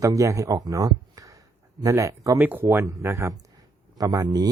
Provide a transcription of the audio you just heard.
ต้องแยกให้ออกเนาะ นั่นแหละก็ไม่ควรนะครับ ประมาณนี้